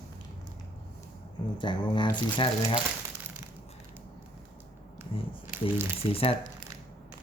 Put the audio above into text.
จากโรงงาน CZ เลยครับ นี่ปี CZ.